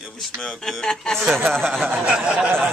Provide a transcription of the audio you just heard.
Yeah, we smell good.